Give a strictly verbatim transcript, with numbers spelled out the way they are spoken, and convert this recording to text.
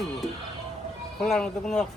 খোলার মতো কোনো।